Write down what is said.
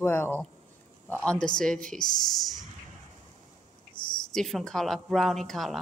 Well on the surface. It's different color, browny color.